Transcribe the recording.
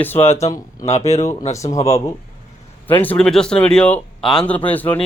స్వాగతం. నా పేరు నరసింహబాబు. ఫ్రెండ్స్, ఇప్పుడు మీరు చూస్తున్న వీడియో ఆంధ్రప్రదేశ్లోని